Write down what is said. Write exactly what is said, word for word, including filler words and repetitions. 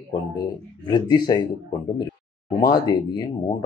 கொண்டு விருத்தி செய்து கொண்டும் இருக்கிறார். உமாதேவியின் மூன்றாம்.